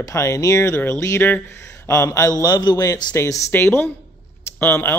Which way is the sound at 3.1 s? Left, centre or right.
Left.